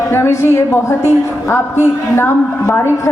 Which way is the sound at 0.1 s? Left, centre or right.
Left.